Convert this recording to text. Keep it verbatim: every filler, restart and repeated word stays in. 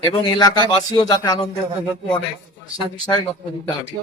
এবং এলাকাবাসীও যাতে আনন্দ উপভোগ করে সে বিষয়ে লক্ষ্য দিতে হবে।